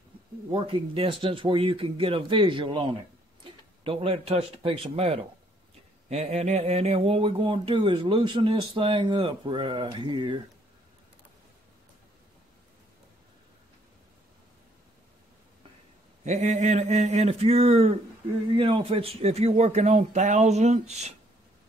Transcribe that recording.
Working distance where you can get a visual on it. Don't let it touch the piece of metal. And then what we're going to do is loosen this thing up right here. And if you're, you know, if you're working on thousandths,